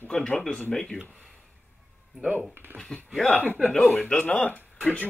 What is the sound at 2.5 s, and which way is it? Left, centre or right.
Speech, right.